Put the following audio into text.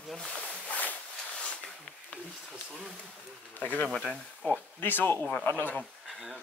Licht hast du? Dann gib mir mal deinen. Oh, nicht so, Uwe, andersrum.